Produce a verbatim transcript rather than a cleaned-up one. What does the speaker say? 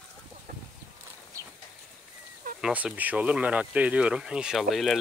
Nasıl bir şey olur merak da ediyorum. İnşallah ilerleyen